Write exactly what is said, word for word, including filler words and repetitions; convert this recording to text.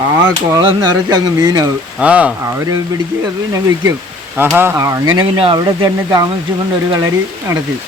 ആ കുളം നിറച്ചങ്ങ് മീനാവും. ആ. അവര് പിടിച്ച് പിന്നെ വിൽക്കും. ആഹാ. ആ, അങ്ങനെ പിന്നെ അവിടെ തന്നെ താമസിച്ചുകൊണ്ട് ഒരു കളരി നടത്തി.